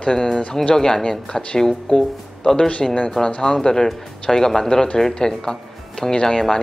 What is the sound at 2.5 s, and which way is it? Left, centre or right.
Speech, left.